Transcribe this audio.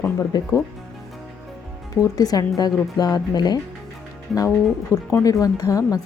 ಬರಬೇಕು. ಪೂರ್ತಿ ಸಣ್ಣದಾಗಿ ರುಬ್ಬಾದ್ಮೇಲೆ ನಾವು ಹುರ್ಕೊಂಡಿರುವಂತಹ.